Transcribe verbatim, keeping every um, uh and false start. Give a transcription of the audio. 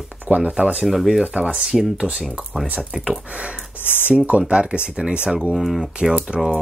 Cuando estaba haciendo el vídeo estaba ciento cinco con exactitud. Sin contar que si tenéis algún que otro